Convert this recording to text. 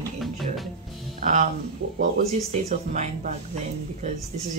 Injured. What was your state of mind back then? Because this is